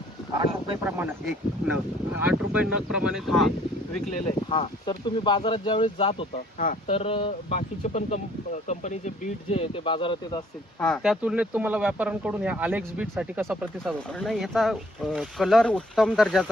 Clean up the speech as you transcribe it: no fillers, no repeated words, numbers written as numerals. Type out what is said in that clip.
8 रुपये प्रमाणे एक नग. 8 रुपये नग प्रमाणे तुम्ही विकलेलं आहे. हा. तर तुम्ही बाजारात ज्यावेळेस जात होता, तर बाकीचे पण कंपनीचे बीट जे आहे ते बाजारात येत असतील, त्या तुलनेत तुम्हाला व्यापाऱ्यांकडून या अलेक्स बीट साठी कसा प्रतिसाद होता? नाही, याचा कलर उत्तम दर्जाचा.